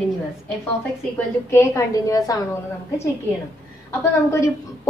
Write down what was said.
Continuous, f of x equal to k continuous ആണോ എന്ന് നമുക്ക് ചെക്ക് ചെയ്യണം. അപ്പൊ നമുക്കൊരു